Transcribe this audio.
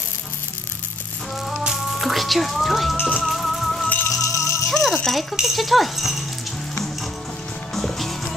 Go get your toy. Hey, little guy, go get your toy.